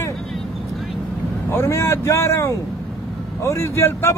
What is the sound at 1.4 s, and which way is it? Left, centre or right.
Speech, left.